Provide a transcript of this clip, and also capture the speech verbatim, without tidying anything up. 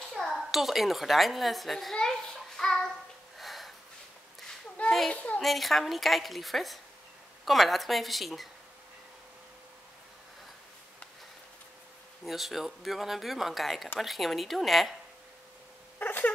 Tot in de gordijnen letterlijk. Nee, nee, die gaan we niet kijken, lieverd. Kom maar, laat ik hem even zien. Niels wil buurman en buurman kijken. Maar dat gingen we niet doen, hè?